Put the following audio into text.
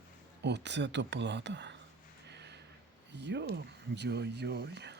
Оце то плата. Йо-йо-йой.